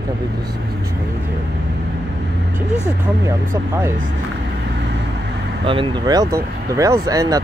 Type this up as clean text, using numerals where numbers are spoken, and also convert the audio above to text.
Can't believe there's trains here. Trains just come here. I'm surprised. I mean, the rails end at